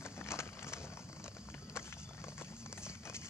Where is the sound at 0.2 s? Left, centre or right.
Left.